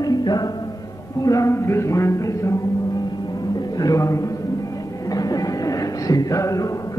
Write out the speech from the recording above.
Quitta pour un besoin pressant. C'est alors.